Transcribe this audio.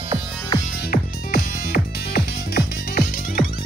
(no speech)